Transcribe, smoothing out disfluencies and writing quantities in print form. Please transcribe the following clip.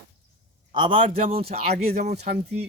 আবার যেমন আগে যেমন শান্তি।